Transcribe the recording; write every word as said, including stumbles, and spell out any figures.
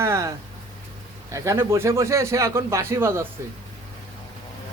হ্যাঁ, এখানে বসে বসে সে এখন বাঁশি বাজাচ্ছে।